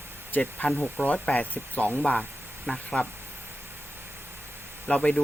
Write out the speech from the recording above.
7,682 บาทนะครับ เราไปดู